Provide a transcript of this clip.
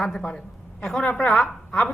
জানতে পারেন। এখন আপনারা।